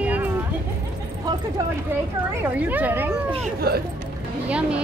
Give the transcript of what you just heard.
Polka Dog Bakery? Are you kidding? Yummy.